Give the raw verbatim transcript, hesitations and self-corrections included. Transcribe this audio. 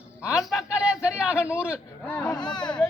ஆண் மக்களே சரியாக நூறு.